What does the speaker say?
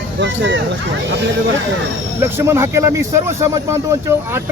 लक्ष्मण हाकेला मी सर्व समाज बांधवांच्या.